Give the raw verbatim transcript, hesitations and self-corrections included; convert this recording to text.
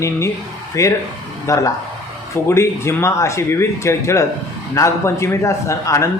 फेर धरला. फुगडी, झिम्मा असे विविध खेळ खेळत नागपंचमीचा सण आनंद.